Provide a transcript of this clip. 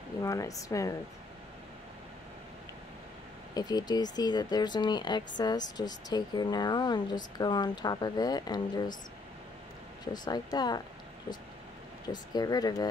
You want it smooth. If you do see that there's any excess, just take your nail and just go on top of it and just like that. Just get rid of it.